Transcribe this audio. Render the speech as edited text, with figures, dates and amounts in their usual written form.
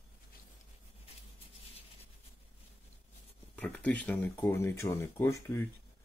Практично нічого не коштують.